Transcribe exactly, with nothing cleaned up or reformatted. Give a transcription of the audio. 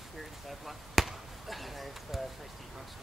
Here inside block. Nice, uh, nice to you.